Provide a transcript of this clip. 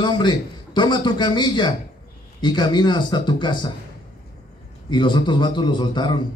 Hombre, toma tu camilla y camina hasta tu casa. Y los otros vatos lo soltaron.